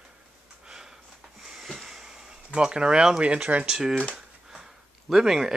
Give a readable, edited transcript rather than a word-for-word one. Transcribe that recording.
Walking around, we enter into living